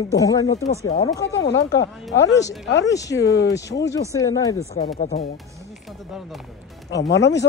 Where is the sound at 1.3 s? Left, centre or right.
Left.